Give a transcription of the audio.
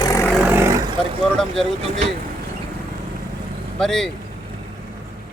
మరి కోరడం జరుగుతుంది. మరి.